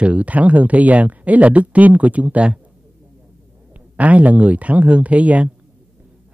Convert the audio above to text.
Sự thắng hơn thế gian ấy là đức tin của chúng ta. Ai là người thắng hơn thế gian?